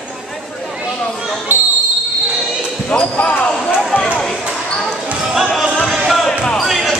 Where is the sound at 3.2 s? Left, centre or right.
Left.